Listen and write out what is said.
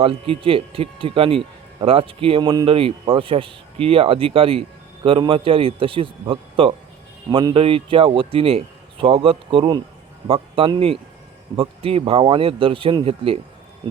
पालखीचे ठिकठिकाणी राजकीय मंडळी, प्रशासकीय अधिकारी, कर्मचारी तसेच भक्त मंडळीच्या वतीने स्वागत करून भक्तांनी भक्तिभावाने दर्शन घेतले.